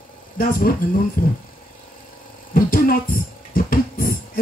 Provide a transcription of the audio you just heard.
That's what we're known for. We do not depict.